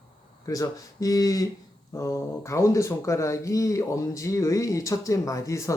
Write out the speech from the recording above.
그래서 이 가운데 손가락이 엄지의 이 첫째 마디선.